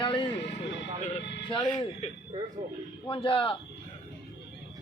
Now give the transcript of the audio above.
46, 46, 51।